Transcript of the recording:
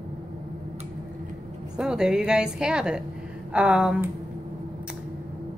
So there you guys have it.